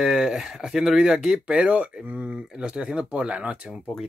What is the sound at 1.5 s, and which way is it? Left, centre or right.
Speech, right.